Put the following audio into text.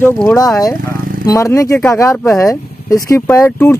जो घोड़ा है मरने के कगार पर है, इसकी पैर टूट।